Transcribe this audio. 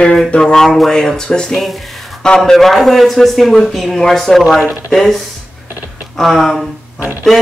The wrong way of twisting. The right way of twisting would be more so like this,